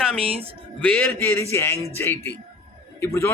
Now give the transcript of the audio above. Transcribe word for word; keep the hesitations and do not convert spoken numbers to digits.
Means where there is anxiety. ఇప్పుడు చూడండి.